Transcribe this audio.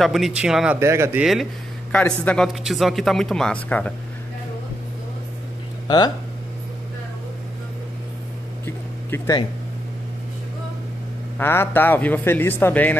Bonitinho lá na adega dele. Cara, esses negócios do kitzão aqui tá muito massa, cara. Hã? Que que tem? Ah, tá. O Viva Feliz também, né?